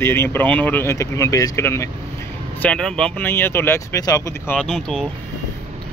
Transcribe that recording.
दे रही हैं, ब्राउन और तकरीबन बेज कलर में। सेंटर में बम्प नहीं है। तो लेग स्पेस आपको दिखा दूँ तो।